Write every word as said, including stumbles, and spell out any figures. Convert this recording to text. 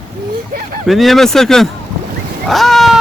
Beni yeme sakın. Aa!